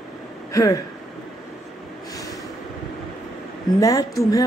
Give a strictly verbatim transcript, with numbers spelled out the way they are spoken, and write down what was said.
हाँ, मैं तुम्हें।